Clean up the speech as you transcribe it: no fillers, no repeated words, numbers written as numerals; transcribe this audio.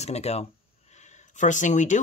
Going to go. First thing we do